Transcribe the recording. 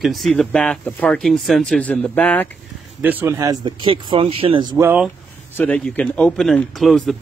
You can see the back, the parking sensors in the back. This one has the kick function as well, so that you can open and close the